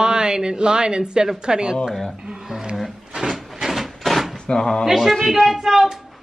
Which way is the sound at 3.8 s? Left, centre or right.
Centre.